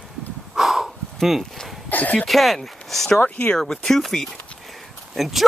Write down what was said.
If you can, start here with 2 feet and jump.